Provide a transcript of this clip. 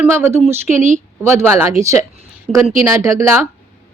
વધુ મુશ્કેલી વધવા લાગી છે. ગંદકીના ઢગલા.